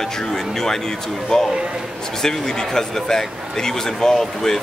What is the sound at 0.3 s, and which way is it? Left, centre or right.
A man's voice, centre.